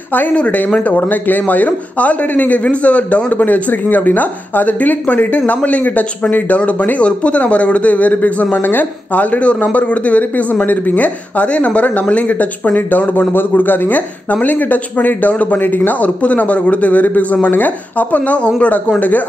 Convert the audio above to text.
500 diamond உடனே claim ஆயிரும். Already நீங்கள் வின்சோவை டவுன்லோட் பண்ணி வச்சிருக்கீங்க அப்படின்னா அதை டிலீட் பண்ணிட்டு நம்ம லிங்க் டச் பண்ணி டவுன்லோட் பண்ணி ஒரு புது நம்பரை கொடுத்து வெரிஃபிகேஷன் பண்ணுங்க. ஆல்ரெடி ஒரு நம்பர் கொடுத்து வெரிஃபிகேஷன் பண்ணிருப்பீங்க, அதே நம்பரை நம்ம லிங்க் டச் பண்ணி டவுன்லோட் பண்ணும்போது கொடுக்காதீங்க. நம்ம லிங்க் டச் பண்ணி டவுன்லோட் பண்ணிட்டீங்கன்னா ஒரு புது நம்பரை கொடுத்து வெரிஃபிகேஷன் பண்ணுங்க. அப்போ தான் உங்களோட அக்கௌண்ட்டுக்கு